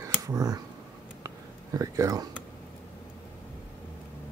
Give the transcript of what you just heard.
There we go.